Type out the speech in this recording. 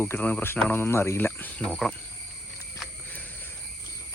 തൂക്കിയിടുന്ന പ്രശ്നമാണോന്നൊന്നും അറിയില്ല, നോക്കണം.